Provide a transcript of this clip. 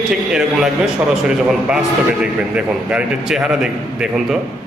ঠিক এরকম লাগবে সরাসরি যখন বাস্তবে দেখবেন। দেখুন গাড়িটির চেহারা দেখুন তো।